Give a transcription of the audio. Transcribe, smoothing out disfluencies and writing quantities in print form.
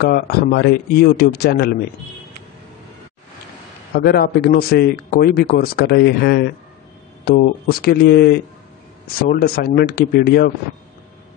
का हमारे YouTube channel में। अगर आप इग्नू से कोई भी कोर्स कर रहे हैं तो उसके लिए सोल्ड असाइनमेंट की PDF।